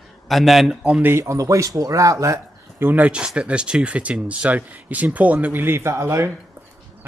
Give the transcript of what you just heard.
And then on the wastewater outlet, you'll notice that there's two fittings. So it's important that we leave that alone.